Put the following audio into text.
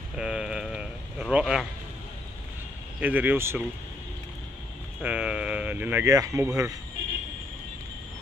الرائع قدر يوصل لنجاح مبهر.